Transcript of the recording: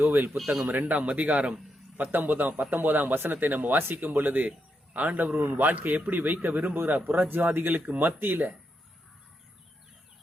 யோவேல் புத்தகம் 2ஆம் அதிகாரம் 19ஆம் வசனத்தை நம்ம வாசிக்கும் பொழுது, ஆண்டவர் உன் வாழ்க்கை எப்படி வைக்க விரும்புகிறார் புறஜாதிகளுக்கு மத்தியில.